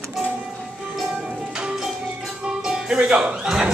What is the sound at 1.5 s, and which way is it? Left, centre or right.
Music, centre.